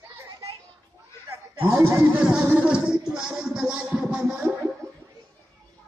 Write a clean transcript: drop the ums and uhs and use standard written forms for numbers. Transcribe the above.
House teachers are requested to arrange the line properly.